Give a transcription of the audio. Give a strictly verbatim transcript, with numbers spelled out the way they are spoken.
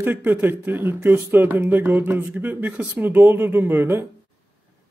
Petek petekti ilk gösterdiğimde gördüğünüz gibi bir kısmını doldurdum böyle.